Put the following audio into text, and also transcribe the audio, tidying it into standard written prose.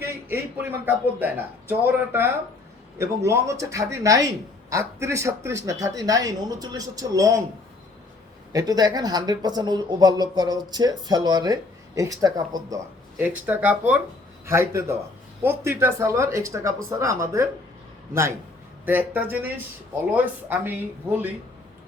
এই পরিমাণ কাপড় দেয় না। চওড়াটা এবং লং হচ্ছে 39, 38 37 না, 39, 39 হচ্ছে লং। একটু দেখেন, 100% ওভারলক করা হচ্ছে সালোয়ারে, এক্সট্রা কাপড় দেওয়া, এক্সট্রা কাপড় হাইতে দেওয়া। প্রতিটা সালোয়ার এক্সট্রা কাপড় ছাড়া আমাদের নাই। তো একটা জিনিস অলওয়েজ আমি বলি।